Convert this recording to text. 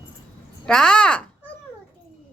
రా.